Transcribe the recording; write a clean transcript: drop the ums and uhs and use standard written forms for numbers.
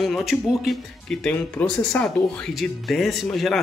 Um notebook que tem um processador de 10ª geração.